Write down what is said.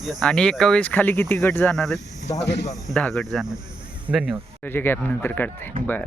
आणि एका वेळेस खाली किती गट जाणार आहेत? 10 गट जाणार. 10 गट जाणार. धन्यवाद. त्याच्या गॅप नंतर काढताय. बरं.